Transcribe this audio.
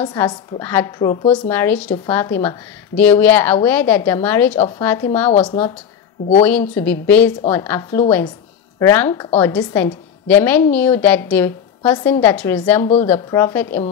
Had proposed marriage to Fatimah. They were aware that the marriage of Fatimah was not going to be based on affluence, rank, or descent. The men knew that the person that resembled the Prophet in